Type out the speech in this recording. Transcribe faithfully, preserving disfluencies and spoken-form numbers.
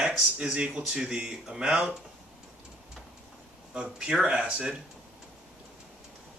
X is equal to the amount of pure acid.